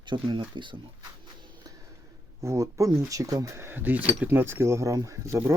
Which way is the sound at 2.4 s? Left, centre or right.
Right.